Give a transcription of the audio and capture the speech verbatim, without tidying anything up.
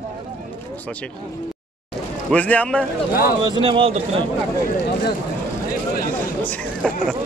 O'zini hammi? Ha, o'zini ham oldirtiradi.